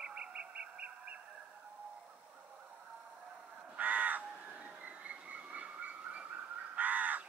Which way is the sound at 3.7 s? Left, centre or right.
Right.